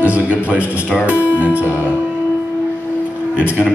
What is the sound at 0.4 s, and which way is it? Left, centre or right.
A man's voice, right.